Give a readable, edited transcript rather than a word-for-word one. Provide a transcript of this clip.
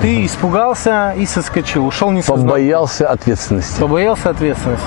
Ты испугался и соскочил, ушел не Побоялся ответственности. Побоялся ответственности.